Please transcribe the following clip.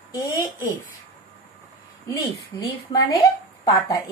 A F, leaf, leaf মানে পাতা।